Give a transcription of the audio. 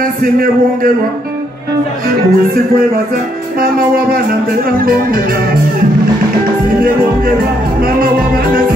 Nsimye bwongerwa wesikwebaza maama w'abaana mbeera ng'omuyaye. Nsimye bwongerwa maama w'abaana.